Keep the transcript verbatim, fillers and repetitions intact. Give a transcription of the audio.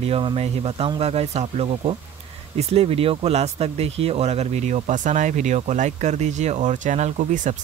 Video में मैं ही बताऊंगा गाइस आप लोगों को, इसलिए वीडियो को लास्ट तक देखिए। और अगर वीडियो पसंद आए वीडियो को लाइक कर दीजिए और चैनल को भी सब्सक्राइब।